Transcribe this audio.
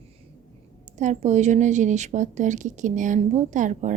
তার প্রয়োজনীয় জিনিসপত্র আর কি কিনে আনবো, তারপর।